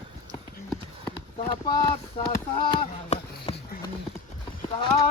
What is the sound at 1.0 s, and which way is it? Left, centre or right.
Speech, centre.